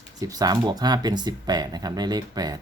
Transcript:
13 บวก 5 เป็น 18 นะครับ ได้เลข 8